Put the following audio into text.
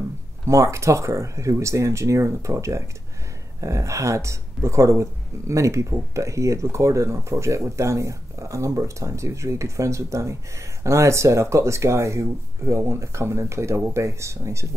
Mark Tucker, who was the engineer on the project, had recorded with many people, but he had recorded on a project with Danny a number of times. He was really good friends with Danny. And I had said, I've got this guy who I want to come in and play double bass. And he said,